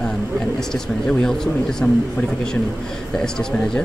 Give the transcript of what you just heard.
and STS Manager. We also made some modification in the STS Manager.